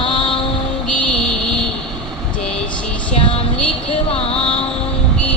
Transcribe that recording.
आऊंगी, जय श्री श्याम लिखवाऊंगी।